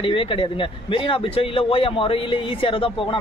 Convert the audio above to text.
கிடையவே கிடையாதுங்க. மெரினா பீச்சோ இல்லை OMR இல்லை ECR தான் போகணும்.